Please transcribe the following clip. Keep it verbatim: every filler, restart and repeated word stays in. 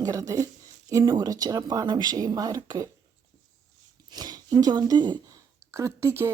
இன்னும் ஒரு சிறப்பான விஷயமா இருக்குது. இங்கே வந்து கிருத்திகே.